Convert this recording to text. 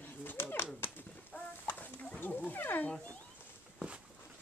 Come here.